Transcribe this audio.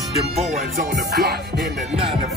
Them boys on the block in the 9.